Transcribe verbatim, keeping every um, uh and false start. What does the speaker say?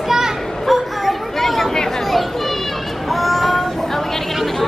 Uh-oh, we're going on the plane. Um, oh, we gotta get on the